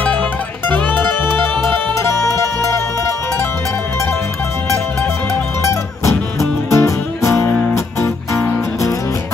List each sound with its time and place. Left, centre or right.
0.7 s music: left
1.4 s music: right
2.0 s music: left
5.6 s music: left